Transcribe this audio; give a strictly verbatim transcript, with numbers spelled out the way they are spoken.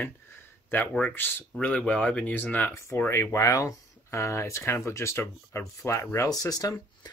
That works really well. I've been using that for a while. Uh, it's kind of just a, a flat rail system.